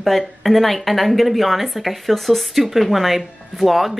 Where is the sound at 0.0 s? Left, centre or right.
Centre.